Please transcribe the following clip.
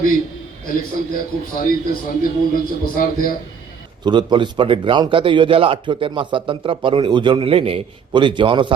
બી election થયા, ખૂબ સારી રીતે શાંતિપૂર્ણ ઢંગ સે પસાર થયા. સુરત police parade ground ખાતે યોજાયેલા 78માં સ્વાતંત્ર્ય પર્વની ઉજવણી લઈને પોલીસ જવાનો.